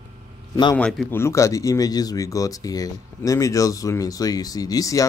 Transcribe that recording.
Now my people, look at the images we got here. Let me just zoom in so you see. Do you see how